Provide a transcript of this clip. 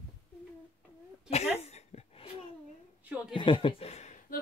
Kisses? She won't give me any kisses.